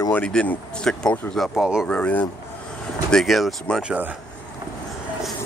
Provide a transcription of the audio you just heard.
When he didn't stick posters up all over everything, they gathered a bunch of.